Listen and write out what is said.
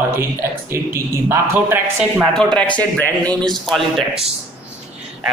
Methotrexate. Methotrexate brand name is Folitrax.